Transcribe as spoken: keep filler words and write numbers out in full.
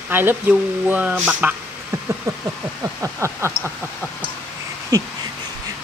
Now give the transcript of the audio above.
I love you bạc bạc.